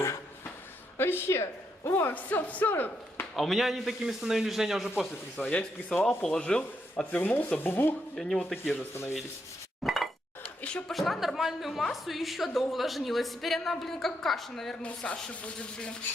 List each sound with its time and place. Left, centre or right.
0.9 s a woman's voice: left
1.9 s a woman's voice: left
2.1 s speech: left
3.3 s a man's voice: centre
5.4 s speech: left
6.1 s speech: centre
6.4 s speech: left
7.1 s speech: left
8.1 s speech: centre
9.8 s a sound: centre
10.6 s a sound: left
10.9 s a woman's voice: centre
14.8 s speech: left